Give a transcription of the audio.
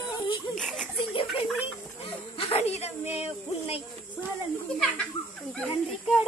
சிங்கப்பெண்ணே ஆணிடமே உன்னை வழங்கும் நன்றி.